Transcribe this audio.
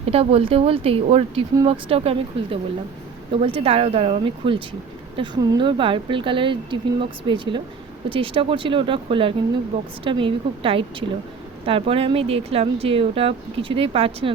এটা বলতে বলতেই ওর টিফিন বক্সটা ওকে আমি খুলতে বললাম। তো বলছে দাঁড়াও দাঁড়াও আমি খুলছি। একটা সুন্দর পার্পল কালারের টিফিন বক্স পেয়েছিলো। তো চেষ্টা করছিল ওটা খোলার, কিন্তু বক্সটা মেবি খুব টাইট ছিল। তারপরে আমি দেখলাম যে ওটা কিছুতেই পারছে না।